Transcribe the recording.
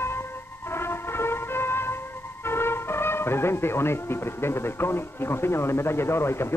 Presente Onesti, presidente del CONI, si consegnano le medaglie d'oro ai campioni.